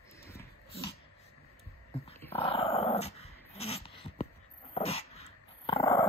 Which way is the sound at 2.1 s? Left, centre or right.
Centre.